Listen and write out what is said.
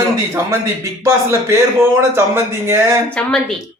சம்மந்தி சம்மந்தி, பிக் பாஸ்ல பேர் போன சம்மந்திங்க. சம்மந்தி.